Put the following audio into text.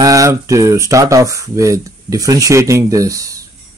Have to start off with differentiating this.